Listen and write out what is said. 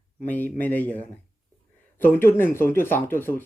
ไม่ได้เยอะอะไร 0.1 0.2.